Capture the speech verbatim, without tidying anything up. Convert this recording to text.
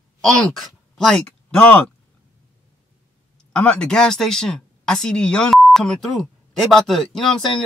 Unk. Like, dog. I'm at the gas station. I see these young coming through. They about to, you know what I'm saying?